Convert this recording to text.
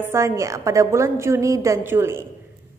Biasanya pada bulan Juni dan Juli.